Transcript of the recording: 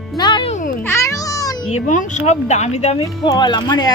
দারুণ। এবং সব দামি দামি ফল আমার।